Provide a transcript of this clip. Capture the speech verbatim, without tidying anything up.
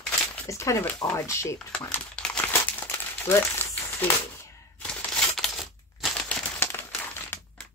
It's kind of an odd shaped one. So let's see.